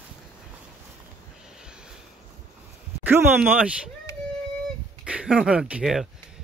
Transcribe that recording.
Come on, Mosh. Come on, girl.